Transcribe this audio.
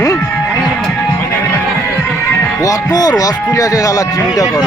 কত রস তুলে আছে শালা, চিন্তা করো।